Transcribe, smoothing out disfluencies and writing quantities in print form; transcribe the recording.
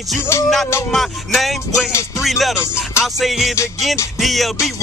You do not know my name, well, it's three letters. I'll say it again, DLB.